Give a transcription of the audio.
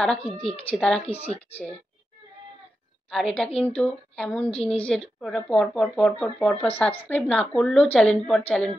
তারা কি দেখছে, তারা কি শিখছে। আর এটা কিন্তু এমন জিনিসের ওরা পরপর পরপর পরপর সাবস্ক্রাইব না করলেও চ্যানেল পর চ্যানেল।